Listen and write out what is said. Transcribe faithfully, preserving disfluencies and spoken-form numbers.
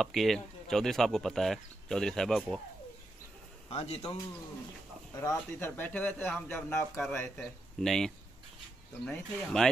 आपके चौधरी साहब को पता है, चौधरी साहबा को। हाँ जी, तुम रात इधर बैठे हुए थे, हम जब नाप कर रहे थे? नहीं। तुम नहीं थे यहाँ? मैं।